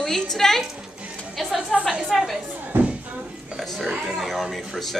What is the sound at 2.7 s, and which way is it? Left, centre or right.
Music, right.